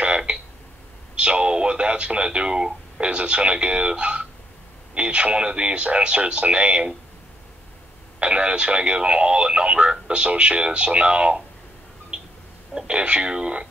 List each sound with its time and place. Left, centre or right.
1.1 s speech: right
8.2 s speech: right
12.8 s speech: right